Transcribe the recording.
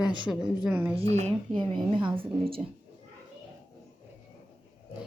Ben şöyle üzümümü yiyeyim, yemeğimi hazırlayacağım.